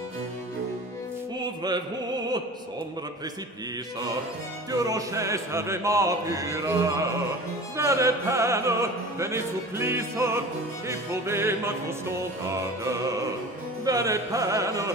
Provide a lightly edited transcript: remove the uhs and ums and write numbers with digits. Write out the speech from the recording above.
Ouvrez-vous, sombre précipice, du rocher servez ma pure. Venez peine, venez supplice, éprouvez ma constante ardeur. Venez peine.